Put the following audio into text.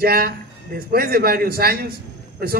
Ya después de varios años, pues.